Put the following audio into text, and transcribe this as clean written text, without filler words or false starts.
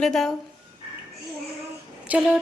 দাও, চলো।